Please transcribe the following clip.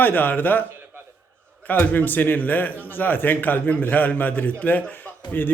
Haydi Arda. Kalbim seninle. Zaten kalbim Real Madrid'le. Video.